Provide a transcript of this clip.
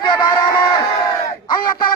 আমার আল্লাহ।